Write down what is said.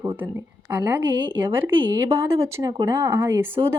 పోతుంది. అలాగే ఎవరికి ఏ బాధ వచ్చినా కూడా ఆ యశోద.